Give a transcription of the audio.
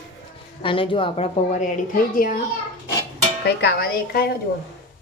અને જો આપણા પૌવા રેડી થઈ ગયા, કંઈક આવા દેખાય જો.